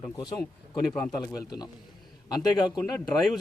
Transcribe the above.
కోసం కొన్ని ప్రాంతాలకు వెళ్తున్నాం. అంతేకాకుండా డ్రైవ్.